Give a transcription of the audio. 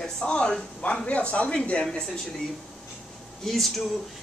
Solved, one way of solving them essentially is to